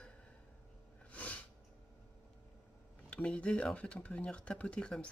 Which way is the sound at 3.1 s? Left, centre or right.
Centre.